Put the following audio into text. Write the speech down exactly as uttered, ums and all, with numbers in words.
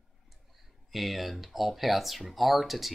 And all paths from R to T.